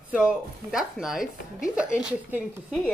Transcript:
So that's nice. These are interesting to see.